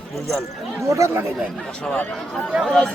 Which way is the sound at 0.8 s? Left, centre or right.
Right.